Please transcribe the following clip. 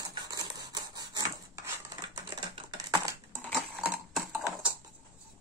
(no speech)